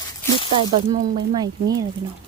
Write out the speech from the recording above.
อยู่ใต้ใบมงใบไม้ก็มีเลยพี่น้อง